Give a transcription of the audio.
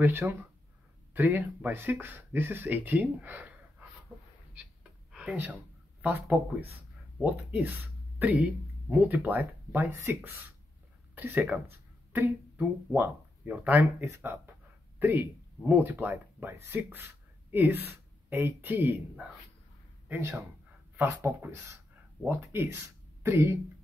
Question 3 by 6, this is 18. Attention, fast pop quiz. What is 3 multiplied by 6? 3 seconds. 3, 2, 1. Your time is up. 3 multiplied by 6 is 18. Attention, fast pop quiz. What is 3